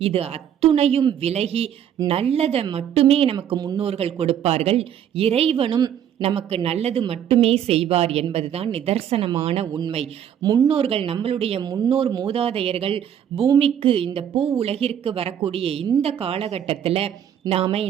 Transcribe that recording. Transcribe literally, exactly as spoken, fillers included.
இது அத்துணையும் விலகி நல்லதை மட்டுமே நமக்கு முன்னோர்கள் கொடுப்பார்கள். இறைவனும் நமக்கு நல்லது மட்டுமே செய்வார் என்பதுதான் நிதர்சனமான உண்மை. முன்னோர்கள், நம்மளுடைய முன்னோர் மூதாதையர்கள் பூமிக்கு, இந்த பூ உலகிற்கு வரக்கூடிய இந்த காலகட்டத்தில் நாம.